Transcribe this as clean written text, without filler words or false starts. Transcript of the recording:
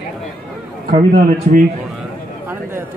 Kavitha Lakshmi.